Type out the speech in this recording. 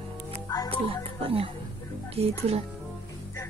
Itulah tempatnya. Di situlah.